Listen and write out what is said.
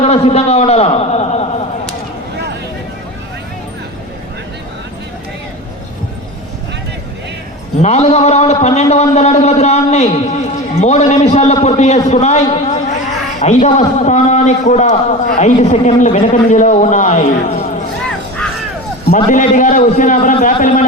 కూడా సిద్ధంగా ఉండాలి. నాలుగవ రౌండ్ 1200 అడుగుల దూరాన్ని 3 నిమిషాల్లో పూర్తి చేసుకున్నాయి. ఐదవ స్థానానికి కూడా 5 సెకండ్లు వెనుకంజలో ఉన్నాయి. మద్దిలేటి గారు, హుస్సేనాపురం, ప్యాపిలి.